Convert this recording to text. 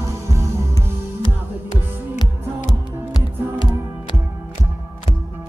Nawet jeśli to nie to.